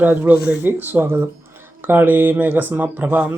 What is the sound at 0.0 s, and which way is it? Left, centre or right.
Speech, right.